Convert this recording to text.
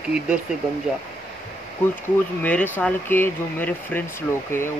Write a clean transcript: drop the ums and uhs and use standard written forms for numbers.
कि इधर से गंजा। कुछ कुछ मेरे साल के जो मेरे फ्रेंड्स लोग हैं।